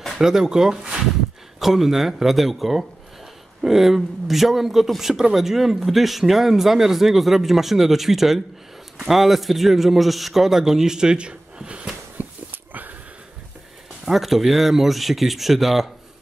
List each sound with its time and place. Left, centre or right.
0.2 s a man's voice: centre
12.2 s a sound: right
14.0 s a man's voice: centre